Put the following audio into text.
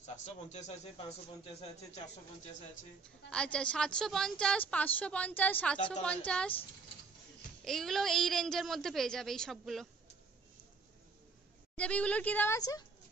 750 আছে, 550 আছে, 450 আছে। আচ্ছা, 750, 550, 750, এইগুলো এই রেঞ্জের মধ্যে পেয়ে যাবে এই সবগুলো। পাঞ্জাবিগুলোর কি দাম আছে?